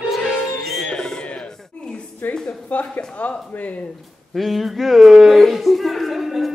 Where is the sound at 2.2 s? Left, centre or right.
Left.